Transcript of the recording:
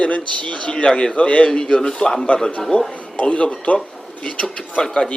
지 질량에서 내 의견을 또 안 받아주고 거기서부터 일촉즉발까지.